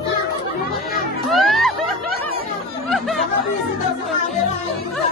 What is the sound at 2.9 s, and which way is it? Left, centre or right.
Chatter, centre.